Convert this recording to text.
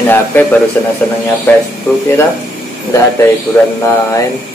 HP baru senang-senangnya Facebook ya, tidak ada hiburan lain.